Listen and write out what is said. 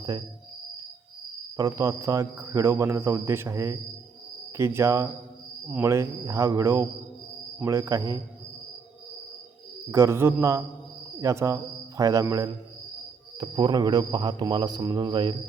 आहे. परंतु आजचा एक व्हिडिओ बनवण्याचा उद्देश आहे की ज्यामुळे ह्या व्हिडिओमुळे काही गरजूंना याचा फायदा मिळेल. तर पूर्ण व्हिडिओ पहा, तुम्हाला समजून जाईल.